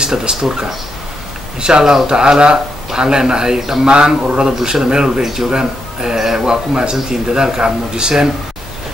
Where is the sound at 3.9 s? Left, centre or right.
Right; by 5.5 s centre.